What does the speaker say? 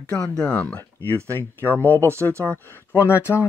Gundam. You think your mobile suits are from that